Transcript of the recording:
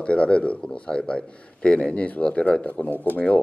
てられるこの栽培、丁寧に育てられたこのお米を。